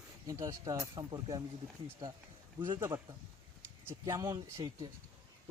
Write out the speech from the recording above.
ইন্টারেস্টটা সম্পর্কে আমি যদি ফিলিংসটা বুঝাতে পারতাম যে কেমন সেই টেস্ট।